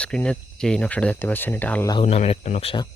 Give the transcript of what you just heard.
স্ক্রিনে যে নকশাটা দেখতে পাচ্ছেন এটা আল্লাহ নামের একটা নকশা।